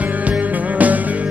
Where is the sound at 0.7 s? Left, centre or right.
Right.